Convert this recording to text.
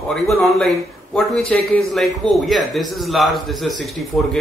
or even online, what we check is like, oh yeah, this is large, this is 64 gig.